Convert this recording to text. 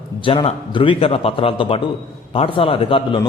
జనన ధృవీకరణ పత్రాలతో పాటు పాఠశాల రికార్డులను.